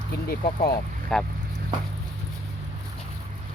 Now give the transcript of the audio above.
กินดิบก็กรอบ ครับ